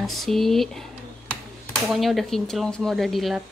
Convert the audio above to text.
Nasi, pokoknya udah kinclong semua, udah dilap.